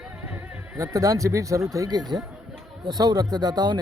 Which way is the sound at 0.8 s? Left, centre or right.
Right.